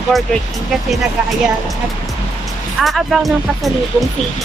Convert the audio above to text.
Burger King kasi nag-aabang ng pasalubong si